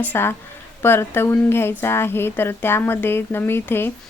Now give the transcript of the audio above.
असा परतवून घ्यायचा आहे. तर त्यामध्ये मी इथे.